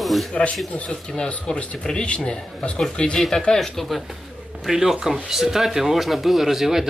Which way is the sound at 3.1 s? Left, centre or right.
Centre.